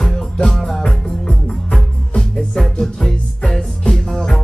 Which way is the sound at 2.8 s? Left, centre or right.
Centre.